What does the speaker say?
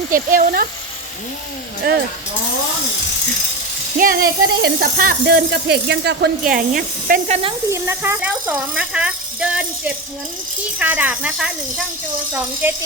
เจ็บเอวเนาะ เออ เนี่ยไงก็ได้เห็นสภาพเดินกระเพกยังกับคนแก่เงี้ย เป็นกันทั้งทีมนะคะ แล้วสองนะคะ เดินเจ็บเหมือนขี้คาดากนะคะหนึ่งช่างโจสองเจต